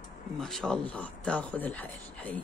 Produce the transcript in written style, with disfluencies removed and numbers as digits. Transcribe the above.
ما شاء الله بتاخذ العقل الحقيقة.